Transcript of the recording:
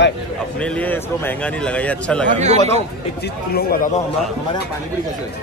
अपने लिए इसको महंगा नहीं लगा, ये अच्छा लगा। तुमको बताऊं एक चीज, तुम लोगों को बताता हूँ, हमारे यहाँ पानीपुरी कैसे है?